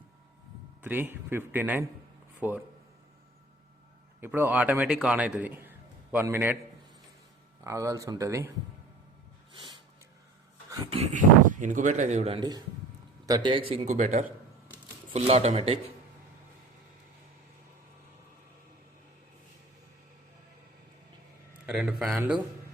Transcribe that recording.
3 59 4. ఇప్పుడు automatic on అవుతుంది. 1 minute ఆగాల్సి ఉంటుంది. ఇంక్యుబేటర్ అయితే చూడండి, 30 eggs incubator, full automatic. రెండు ఫ్యాన్లు.